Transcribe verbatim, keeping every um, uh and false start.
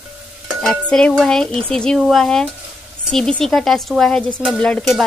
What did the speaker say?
X ray हुआ है, ई सी जी हुआ है, C B C का टेस्ट हुआ है जिसमें ब्लड के बारे।